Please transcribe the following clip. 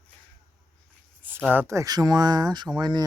সাদ এক সময় সময় নিয়ে।